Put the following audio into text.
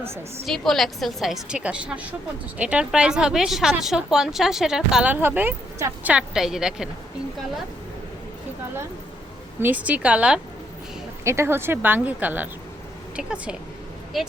Triple XL size, ঠিক আছে। 750। এটার প্রাইস হবে 750। এটার কালার হবে চারটাই, যে দেখেন। Pink colour, colour, মিষ্টি কালার, এটা হচ্ছে বাঙ্গি কালার, ঠিক আছে।